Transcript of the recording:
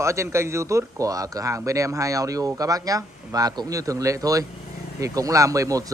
Trên kênh YouTube của cửa hàng bên em 2 Audio các bác nhé. Và cũng như thường lệ thôi, thì cũng là 11.